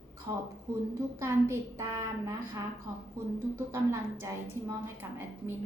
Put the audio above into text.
ขอบคุณทุกการติดตามนะคะ ขอบคุณทุกๆกำลังใจที่มอบให้กับแอดมิน